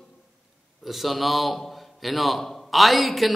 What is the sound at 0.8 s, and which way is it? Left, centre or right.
A man's voice, centre.